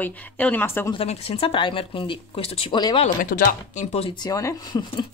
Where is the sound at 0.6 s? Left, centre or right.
Left.